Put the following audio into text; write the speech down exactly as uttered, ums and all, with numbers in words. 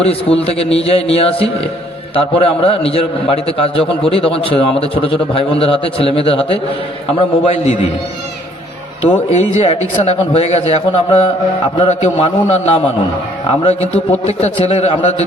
করি, স্কুল থেকে নিয়ে যাই, নিয়ে আসি। তারপরে আমরা নিজের বাড়িতে কাজ যখন করি, তখন ছে- আমাদের ছোটো ছোটো ভাই বোনদের হাতে, ছেলে মেয়েদের হাতে আমরা মোবাইল দিয়ে দিই। তো এই যে অ্যাডিকশান এখন হয়ে গেছে, এখন আমরা, আপনারা কেউ মানুন আর না মানুন, আমরা কিন্তু প্রত্যেকটা ছেলের আমরা যদি।